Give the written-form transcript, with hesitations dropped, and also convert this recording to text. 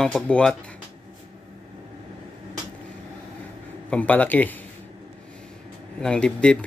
Ang pagbuhat, pampalaki ng dibdib.